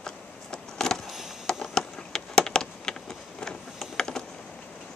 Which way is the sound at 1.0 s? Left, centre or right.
Centre.